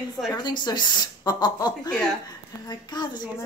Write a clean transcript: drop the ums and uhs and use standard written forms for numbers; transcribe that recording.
Everything's so small. Yeah. I'm like, God, this will